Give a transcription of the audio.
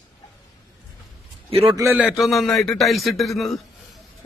ഈ റോട്ടിലല്ലേ ഏറ്റവും നന്നായിട്ട് ടൈൽസ് ഇട്ടിരുന്നത്?